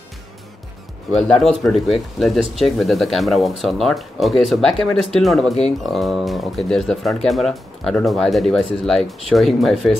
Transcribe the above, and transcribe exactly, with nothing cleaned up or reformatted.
Well, that was pretty quick. Let's just check whether the camera works or not. Okay, so back camera is still not working. Uh, okay, there's the front camera. I don't know why the device is like showing my face.